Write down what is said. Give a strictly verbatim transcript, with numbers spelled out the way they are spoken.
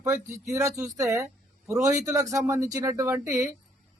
పోయి తీరా చూస్తే పురోహితులకు సంబంధించినటువంటి.